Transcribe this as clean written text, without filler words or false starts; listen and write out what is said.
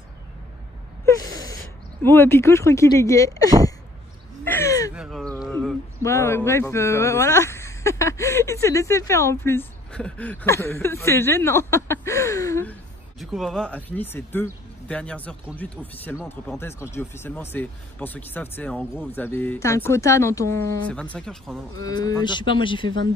Bon bah Pico, je crois qu'il est gay. Ouais, bref, voilà. Il s'est laissé faire en plus. C'est gênant. Du coup, Vava a fini ses deux dernières heures de conduite officiellement, entre parenthèses. Quand je dis officiellement, c'est pour ceux qui savent, c'est en gros, vous avez. T'as un quota dans ton. C'est 25 heures, je crois, non? Je sais pas, moi j'ai fait 22.